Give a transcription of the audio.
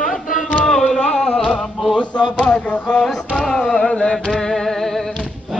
مولا موسی پاک خستہ لبے۔